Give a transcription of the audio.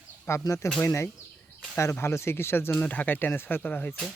পাবনাতে হয় নাই, তার ভালো চিকিৎসার জন্য ঢাকায় ট্রান্সফার করা হয়েছে।